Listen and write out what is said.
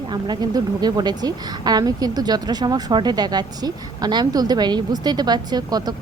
আমরা কিন্তু ঢুকে পড়েছি। আর আমি কিন্তু যতটা সম্ভব শর্টে দেখাচ্ছি, মানে আমি তুলতে পারিনি, বুঝতেই তো পারছো কত।